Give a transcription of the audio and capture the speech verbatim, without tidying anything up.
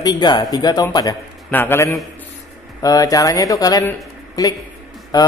Tiga, tiga atau empat ya. Nah, kalian e, caranya itu kalian klik.